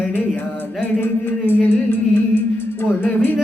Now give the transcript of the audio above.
ನಡೆಯ ನಡೆಗಿರೆಯಲ್ಲಿ ಒಲವಿನ.